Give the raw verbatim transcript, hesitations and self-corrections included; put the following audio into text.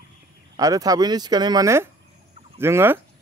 आरो थाबैनो सिखारनाय माने जोङो।